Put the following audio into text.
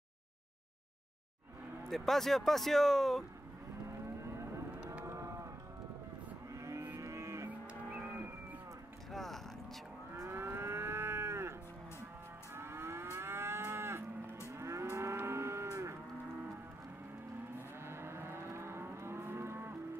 Despacio, despacio. Chacho.